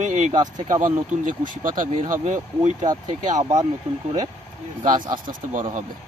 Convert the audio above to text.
এই গাছ থেকে আবার নতুন যে কুশি পাতা বের হবে, ওইটার থেকে আবার নতুন করে গাছ আস্তে আস্তে বড় হবে।